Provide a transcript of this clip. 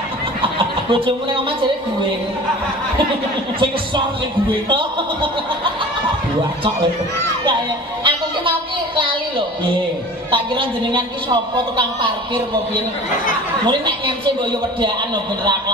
Bojomu nang omah jare guwing. Sing kesor sing guwing. Bacok. Kayak aku ki mau ki lali lho. Piye? Tak kira jenengan ki sapa, tukang parkir apa piye. Muni nek MC mbok yo wedakan lho ben ra.